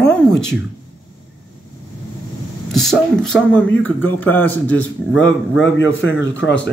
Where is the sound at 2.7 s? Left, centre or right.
Centre.